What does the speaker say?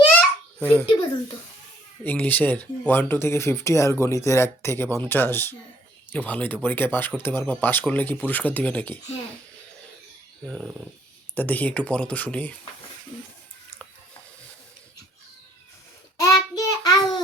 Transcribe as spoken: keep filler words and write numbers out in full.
Fifty পর্যন্ত। ইংলিশের one two থেকে ফিফটি আর গণিতের এক থেকে পঞ্চাশ। ভালোই তো, পরীক্ষায় পাশ করতে পারবা? পাশ করলে কি পুরস্কার দিবে নাকি? হ্যাঁ। তা দেখি একটু পড়ো তো শুনি। একে।